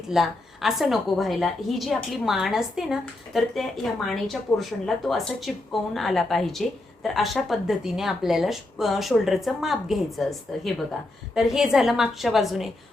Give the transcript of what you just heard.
घेतला असं नको व्हायला. ही जी आपली मान असते ना, तर त्या या मानेच्या पोर्शनला तो असा चिपकवून आला पाहिजे. तर अशा पद्धतीने आपल्याला शोल्डरचं माप घ्यायचं असतं. हे बघा, तर हे झालं मागच्या बाजूने.